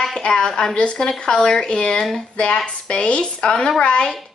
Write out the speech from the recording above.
Out, I'm just going to color in that space on the right.